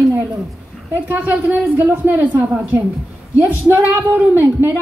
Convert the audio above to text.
Լինելու։ Պետք է խելքներս գլուխներս հավաքենք եւ շնորհավորում ենք մեր։